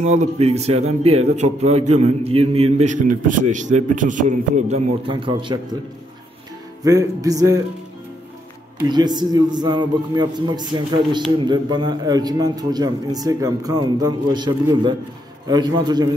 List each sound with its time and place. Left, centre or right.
0.0 s a man's voice: right
6.8 s a man's voice: centre
8.8 s a man's voice: centre